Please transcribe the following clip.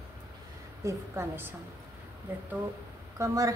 Hip का निशान। देख तो कमर।